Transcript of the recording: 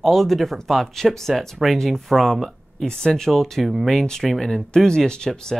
All of the different 5 chipsets ranging from essential to mainstream and enthusiast chipsets.